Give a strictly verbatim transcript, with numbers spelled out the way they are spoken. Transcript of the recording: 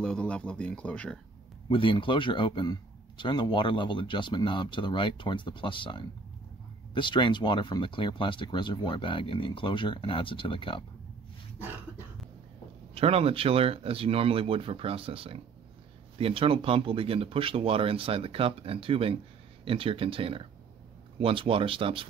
Below the level of the enclosure. With the enclosure open, turn the water level adjustment knob to the right towards the plus sign. This drains water from the clear plastic reservoir bag in the enclosure and adds it to the cup. Turn on the chiller as you normally would for processing. The internal pump will begin to push the water inside the cup and tubing into your container. Once water stops